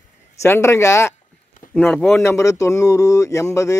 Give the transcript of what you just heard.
சென்டருங்க. என்னோடய phone number 90 80.